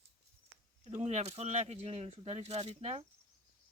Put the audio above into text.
ડુંગળી આપણે છોલ નાખી ઝીણી ઝીણી સુધારીશું આ રીતના.